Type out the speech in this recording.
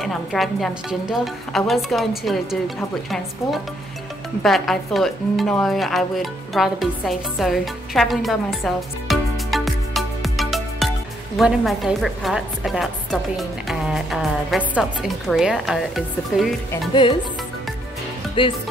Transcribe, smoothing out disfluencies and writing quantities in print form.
And I'm driving down to Jindo. I was going to do public transport, but I thought, no, I would rather be safe, so traveling by myself. One of my favorite parts about stopping at rest stops in Korea is the food, and this